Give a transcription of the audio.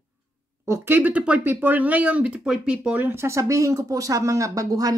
Okay, beautiful people. Ngayon, beautiful people, sasabihin ko po sa mga baguhan.